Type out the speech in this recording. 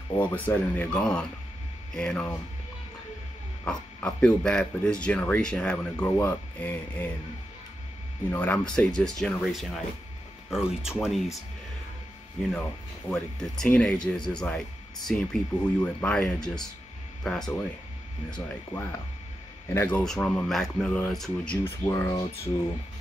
All of a sudden they're gone. And I feel bad for this generation having to grow up and you know, and I'm say just generation like early 20s, you know, or the teenagers, is like seeing people who you admire just pass away. And it's like, wow. And that goes from a Mac Miller to a Juice WRLD to